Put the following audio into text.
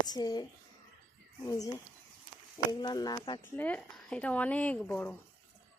এই যে এগুলো না কাটলে এটা অনেক বড়।